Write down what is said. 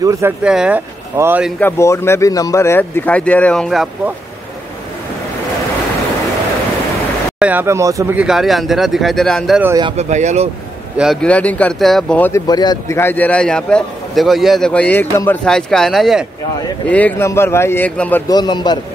जुड़ सकते हैं। और इनका बोर्ड में भी नंबर है, दिखाई दे रहे होंगे आपको। यहाँ पे मौसमी की गाड़ी अंधेरा दिखाई दे रहा है अंदर, और यहाँ पे भैया लोग ग्रेडिंग करते हैं, बहुत ही बढ़िया दिखाई दे रहा है। यहाँ पे देखो, ये देखो, एक नंबर साइज का है ना ये, एक नंबर भाई, एक नंबर, दो नंबर।